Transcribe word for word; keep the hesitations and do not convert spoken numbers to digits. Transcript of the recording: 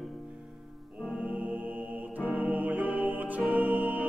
おとよ。